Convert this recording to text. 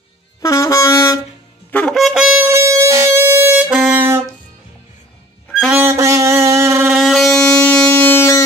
(no speech)